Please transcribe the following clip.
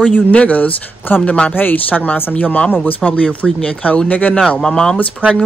You niggas come to my page talking about some your mama was probably a Freaknik hoe. Nigga, no. My mom was pregnant.